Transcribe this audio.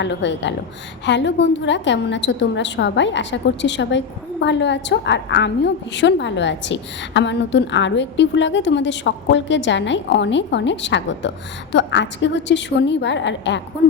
ভালো হয়ে গেল। হ্যালো বন্ধুরা, কেমন আছো তোমরা সবাই? আশা করছি সবাই খুব ভালো আছো আর আমিও ভীষণ ভালো আছি। আমার নতুন আরও একটি ভ্লগে তোমাদের সকলকে জানাই অনেক অনেক স্বাগত। তো আজকে হচ্ছে শনিবার আর এখন